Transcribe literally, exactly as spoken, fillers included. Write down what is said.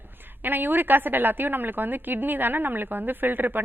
ஏன்னா uric acid எல்லாத்தையும் நம்மளுக்கு வந்து கிட்னி தானே நம்மளுக்கு வந்து ஃபில்டர் பண்ணி.